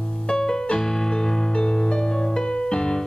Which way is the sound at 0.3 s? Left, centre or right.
Centre.